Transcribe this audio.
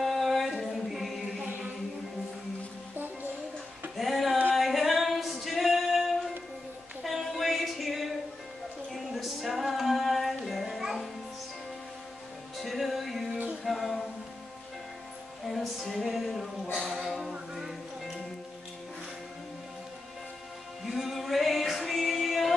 Garden be. Then I am still and wait here in the silence until you come and sit a while with me. You raise me.